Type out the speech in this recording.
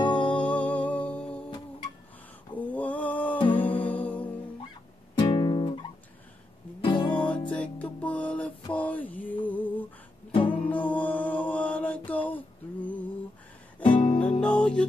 Whoa. You know I take a bullet for you. Don't know what I go through. And I know you.